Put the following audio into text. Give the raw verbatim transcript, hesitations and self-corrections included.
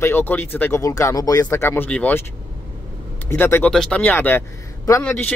Tej okolicy tego wulkanu, bo jest taka możliwość. I dlatego też tam jadę. Plan na dzisiaj.